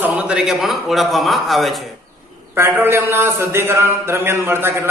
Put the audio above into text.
સોનું તરીકે પણ ઓળખવામાં આવે છે. પેટ્રોલિયમના શુદ્ધિકરણ દરમિયાન મળતા કેટલાક